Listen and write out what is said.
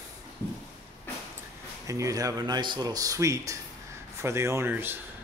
And you'd have a nice little suite for the owners.